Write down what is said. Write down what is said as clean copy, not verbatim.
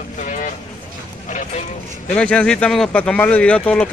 Denme chancita, amigos, para tomarle el video todo lo que